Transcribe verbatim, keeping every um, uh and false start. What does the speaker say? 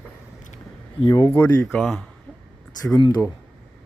이 오거리가 지금도.